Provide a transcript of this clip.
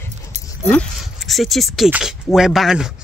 Sɛ cheesecake wɔ ɛbaa no.